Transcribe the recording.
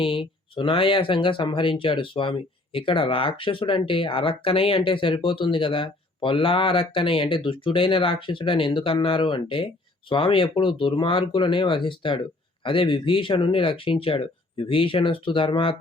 సునాయాసంగా సంహరించాడు స్వామి. ఇక్కడ రాక్షసుడంటే అరక్కనై అంటే సరిపోతుంది కదా. పొల్లా అరక్కనై అంటే దుష్టుడైన రాక్షసుడని ఎందుకన్నారు అంటే స్వామి ఎప్పుడు దుర్మార్గులనే వధిస్తాడు. అదే విభీషణుని రక్షించాడు. విభీషణస్తు ధర్మాత్మ.